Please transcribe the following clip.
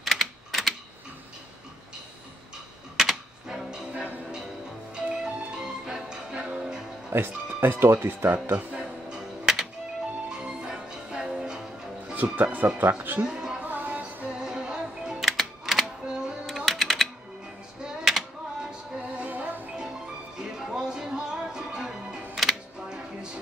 I start this data. Subtraction.